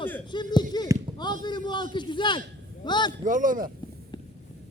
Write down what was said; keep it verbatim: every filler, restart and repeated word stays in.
Şimdi iki. Aferin, bu alkış güzel. Ver. Yuvarla Ömer.